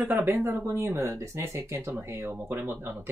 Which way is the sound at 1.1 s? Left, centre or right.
Right.